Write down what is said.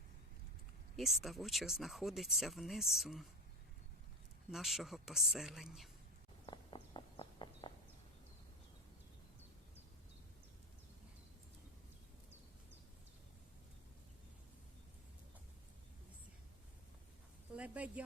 І ставочок знаходиться внизу нашого поселення. Лебедя.